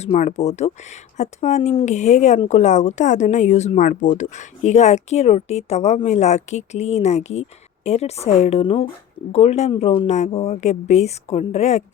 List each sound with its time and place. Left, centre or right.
0.0 s speech: left